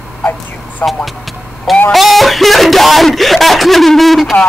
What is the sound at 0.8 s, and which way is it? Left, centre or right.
Speech, left.